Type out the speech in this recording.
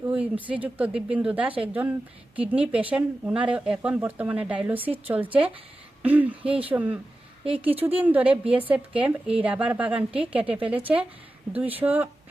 ওই শ্রীযুক্ত দিব্যেন্দু দাস একজন কিডনি পেশেন্ট, ওনার এখন বর্তমানে ডায়ালিসিস চলছে। এই কিছুদিন ধরে বিএসএফ ক্যাম্প এই রাবার বাগানটি কেটে ফেলেছে। 200।